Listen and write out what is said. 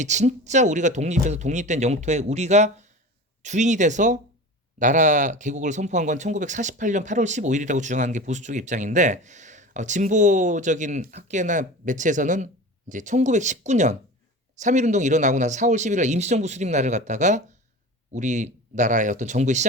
진짜 우리가 독립해서 독립된 영토에 우리가 주인이 돼서 나라 개국을 선포한 건 1948년 8월 15일이라고 주장하는 게 보수 쪽의 입장인데, 진보적인 학계나 매체에서는 이제 1919년 3.1운동 일어나고 나서 4월 10일 날 임시정부 수립 날을 갖다가 우리나라의 어떤 정부의 시작.